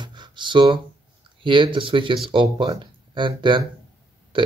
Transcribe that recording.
So here the switch is open and then the